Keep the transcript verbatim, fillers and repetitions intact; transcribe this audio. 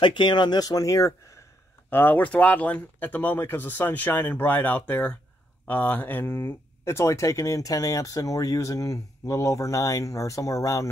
I can on this one here. Uh, we're throttling at the moment 'cause the sun's shining bright out there. Uh, and it's only taking in ten amps, and we're using a little over nine or somewhere around